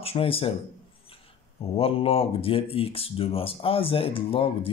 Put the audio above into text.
شنو يساوي؟ هو ال log ديال x de base a زائد ال log.